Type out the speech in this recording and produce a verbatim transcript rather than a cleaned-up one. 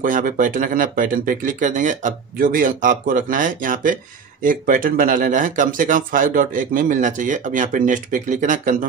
यहाँ पे पैटर्न रखना है, पैटर्न पे क्लिक कर देंगे। अब जो भी आपको रखना है यहाँ पे एक पैटर्न बना लेना है, कम से कम फाइव डॉट एक में मिलना चाहिए। अब यहाँ पे नेक्स्ट पे क्लिक करना, कंफर्म।